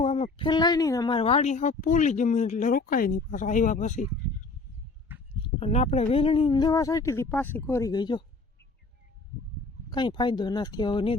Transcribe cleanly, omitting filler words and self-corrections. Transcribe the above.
આમાં ફેલાય નહીં ને, અમારે વાડી હવે પોલી જમીન એટલે રોકાય નહીં પાછો આવ્યા પછી. અને આપણે વેલણીની દવા છાંટી હતી, પાછી કોરી ગઈ. જો, કંઈ ફાયદો નથી હવે.